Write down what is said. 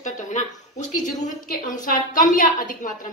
तत्व है ना, उसकी जरूरत के अनुसार कम या अधिक मात्रा।